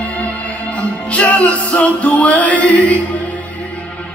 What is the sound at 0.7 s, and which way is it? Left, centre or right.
Music, left.